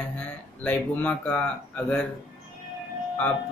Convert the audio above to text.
हैं लाइपोमा का अगर आप।